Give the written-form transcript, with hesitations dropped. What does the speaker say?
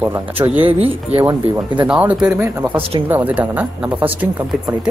போடுறாங்க. So AV A1 B1 இந்த 4 பேருமே நம்ம ஃபர்ஸ்ட் ரிங்ல வந்துட்டாங்கன்னா நம்ம first ring complete பண்ணிட்டு.